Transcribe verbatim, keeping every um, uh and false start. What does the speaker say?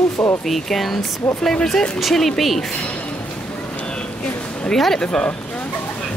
For vegans. What flavour is it? Chili beef. Yeah. Have you had it before? No.